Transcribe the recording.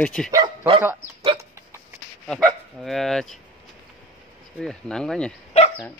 Xóa xóa. Nắng quá nhỉ. Sáng.